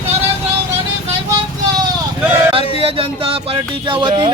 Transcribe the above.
नारायणराव राणे साहेबांचा. भारतीय जनता पार्टीच्या वतीने.